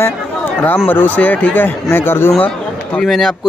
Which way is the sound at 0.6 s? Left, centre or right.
Left.